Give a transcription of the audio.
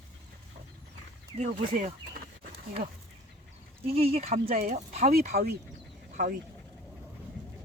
이거 보세요. 이게 감자예요. 바위, 바위, 바위.